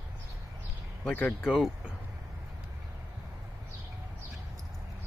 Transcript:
Like a goat.